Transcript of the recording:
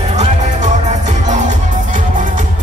Baile borrachito.